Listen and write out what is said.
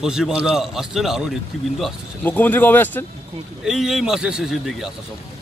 শশী পাঁজা আসছেন, আরও নেতৃবৃন্দ আসতেছেন। মুখ্যমন্ত্রী কবে আসছেন? এই মাসের শেষের দিকে আসা সম্ভব।